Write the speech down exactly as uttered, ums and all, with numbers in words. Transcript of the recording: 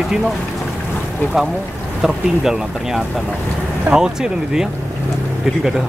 Jadi no, tuh kamu tertinggal no ternyata no. Hao dong gitu ya. Jadi nggak ada.